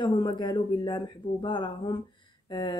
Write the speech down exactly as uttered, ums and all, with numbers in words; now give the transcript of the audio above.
هما قالوا بالله محبوبه راهم. آه.